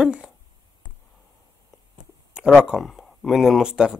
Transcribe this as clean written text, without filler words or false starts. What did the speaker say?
رقم من المستخدم.